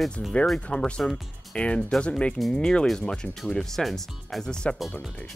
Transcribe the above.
It's very cumbersome and doesn't make nearly as much intuitive sense as the set builder notation.